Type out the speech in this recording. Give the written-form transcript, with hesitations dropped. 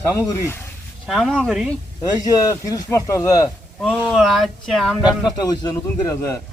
সামগ্রী। সামগ্রী। এই যে ফিরুজ মাস্টার যে। ও আচ্ছা, আমরা মাস্টার হইছে নতুন করে যে।